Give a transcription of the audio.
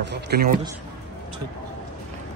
Can you hold this?